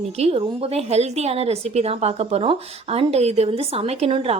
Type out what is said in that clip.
இன்றைக்கி ரொம்பவே ஹெல்த்தியான ரெசிபி தான் பார்க்க போகிறோம். அண்ட் இது வந்து சமைக்கணுன்ற